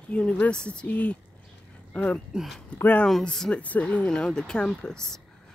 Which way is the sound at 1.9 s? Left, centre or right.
Left.